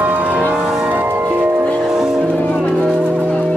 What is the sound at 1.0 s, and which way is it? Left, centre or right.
Music, right.